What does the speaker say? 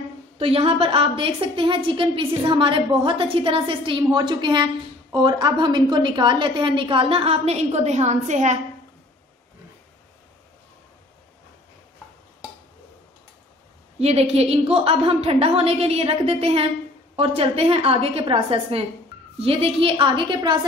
तो यहाँ पर आप देख सकते हैं चिकन पीसेस हमारे बहुत अच्छी तरह से स्टीम हो चुके हैं और अब हम इनको निकाल लेते हैं। निकालना आपने इनको ध्यान से है। ये देखिए, इनको अब हम ठंडा होने के लिए रख देते हैं और चलते हैं आगे के प्रोसेस में। ये देखिए, आगे के प्रोसेस।